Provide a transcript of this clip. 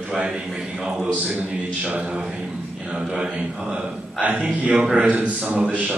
Driving, making all those second unit shots of him, driving. I think he operated some of the shots.